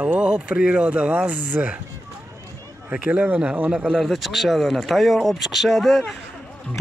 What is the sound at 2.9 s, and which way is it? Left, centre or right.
Speech, centre.